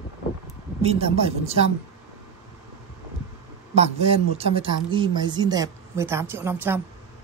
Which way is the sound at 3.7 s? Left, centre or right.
Centre.